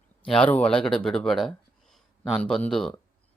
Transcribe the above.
ಯಾರೂ ಒಳಗಡೆ ಬಿಡಬೇಡ, ನಾನು ಬಂದು.